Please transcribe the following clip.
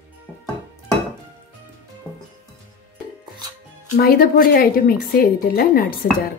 മൈദപ്പൊടിയായിട്ട് mix ചെയ്തിട്ടുള്ള nuts ചേർക്കാം.